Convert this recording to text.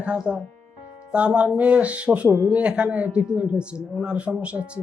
দেখাতাম। তা আমার মেয়ের শ্বশুর উনি এখানে ট্রিটমেন্ট হয়েছেন, ওনার সমস্যা ছিল।